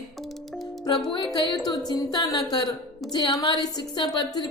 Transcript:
પ્રભુએ કહ્યું, તું ચિંતા ન કર. જે અમારી શિક્ષાપત્રી.